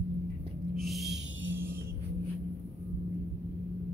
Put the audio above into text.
Shh.